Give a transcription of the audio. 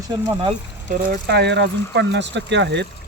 म्हणाल तर टायर अजून 50% आहेत.